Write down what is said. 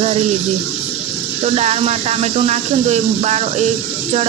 વઘારી લીધી. તો દાળમાં ટામેટું નાખ્યું ને તો એ બાર એ ચડ.